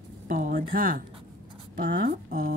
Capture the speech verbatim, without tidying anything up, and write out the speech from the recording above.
पौधा, प।